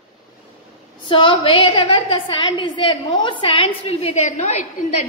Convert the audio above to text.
So wherever the sand is there, more sands will be there, no? In the